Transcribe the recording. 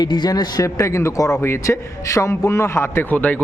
এই ডিজাইনের শেপটা কিন্তু করা হয়েছে সম্পূর্ণ হাতে খোদাই।